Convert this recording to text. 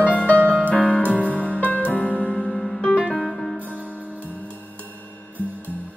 (no speech)